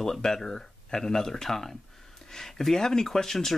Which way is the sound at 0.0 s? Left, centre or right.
Centre.